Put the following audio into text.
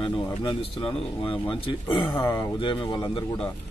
నేను అభినందిస్తున్నాను. మంచి ఉదయమే వాళ్ళందరూ కూడా.